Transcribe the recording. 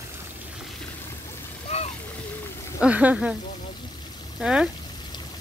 Ha?